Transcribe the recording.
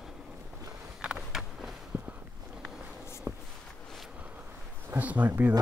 This might be the